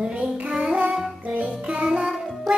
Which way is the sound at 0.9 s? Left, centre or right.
Centre.